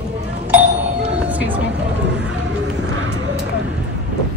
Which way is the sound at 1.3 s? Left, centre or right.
Centre.